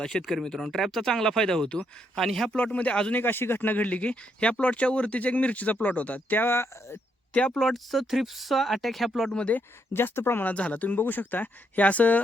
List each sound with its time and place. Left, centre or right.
0.0 s speech: centre
2.7 s speech: left
3.1 s speech: left
6.5 s speech: left
7.3 s speech: left
7.6 s speech: centre
9.9 s speech: left
10.5 s speech: left